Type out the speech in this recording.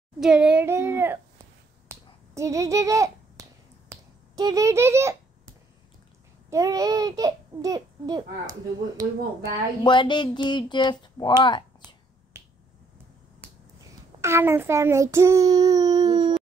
All right, do we want value? What did you just watch? Addams Family 2.